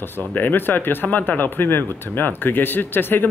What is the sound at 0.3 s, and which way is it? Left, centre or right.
Speech, left.